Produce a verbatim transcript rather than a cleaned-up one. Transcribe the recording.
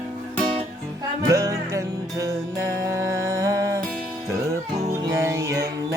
เลิกกันเถอะนะ เธอพูดไงอย่าง